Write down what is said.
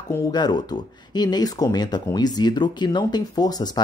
Com o garoto. Inês comenta com Isidro que não tem forças para